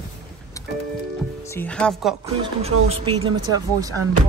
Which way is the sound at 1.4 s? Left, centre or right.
Centre.